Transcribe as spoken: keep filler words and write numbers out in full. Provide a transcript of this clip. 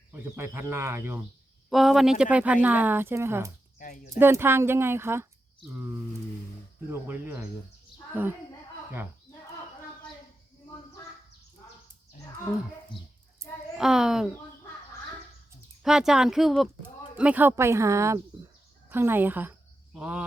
ก็จะไปพันนาโยม ว่าวันนี้จะไปพันนาใช่ไหมคะ จ้ะ เดินทางยังไงคะ อืมทุดงไปเรื่อยโยม ค่ะ จ้ะ เอ่อพระอาจารย์คือว่าไม่เข้าไปหาข้างในอะค่ะ อ๋อ